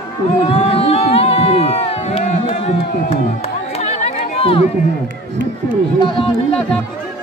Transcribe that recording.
ଏବେ ଭଗବାନଙ୍କ ମଧ୍ୟରେ ସମ୍ଭବ ମୁହୂର୍ତ୍ତ। ଏବେ ତାହା ସତ୍ୟରେ ହୋଇପାରିବ।